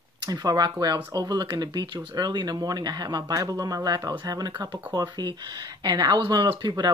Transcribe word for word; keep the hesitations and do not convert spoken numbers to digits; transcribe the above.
In Far Rockaway. I was overlooking the beach. It was early in the morning. I had my Bible on my lap. I was having a cup of coffee, and I was one of those people that